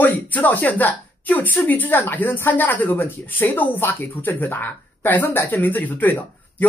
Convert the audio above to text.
所以直到现在，就赤壁之战哪些人参加了这个问题，谁都无法给出正确答案，100%证明自己是对的。有。